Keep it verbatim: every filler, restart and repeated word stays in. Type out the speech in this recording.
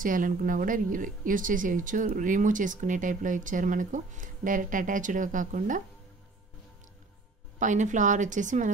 చేయాలనుకున్నా కూడా యూస్ చేసేయచ్చు. రిమూవ్ చేసుకునే టైప్లో ఇచ్చారు మనకు, డైరెక్ట్ అటాచ్డ్గా కాకుండా. పైన ఫ్లవర్ వచ్చేసి మనకు.